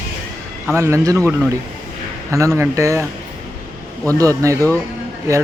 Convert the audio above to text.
ಆಮೇಲೆ ನಂಜನಗೂಡು ನೋಡಿ, 11 ಗಂಟೆ, 1:15, 2.